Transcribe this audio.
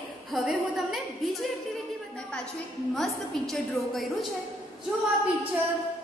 હવે હું તમને બીજી એક્ટિવિટી, મેં પાછું એક મસ્ત પિક્ચર ડ્રો કર્યું છે. જો આ પિક્ચર.